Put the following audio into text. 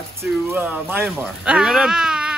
To Myanmar.